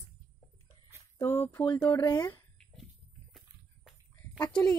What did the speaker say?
तो फूल तोड़ रहे हैं। एक्चुअली।